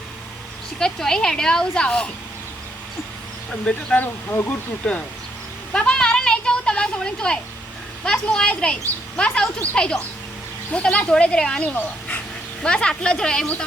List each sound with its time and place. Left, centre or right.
0.8 s speech: centre
3.9 s speech: left
4.8 s speech: centre
5.7 s a sound: centre
8.0 s speech: centre